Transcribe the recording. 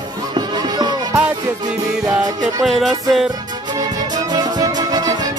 Así es mi vida, ¿qué puedo hacer?